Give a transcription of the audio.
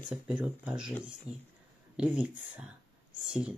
Вперед по жизни. Львица. Сильная.